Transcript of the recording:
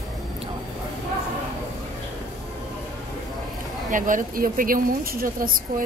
E agora eu peguei um monte de outras coisas.